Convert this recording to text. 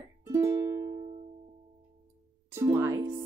Twice.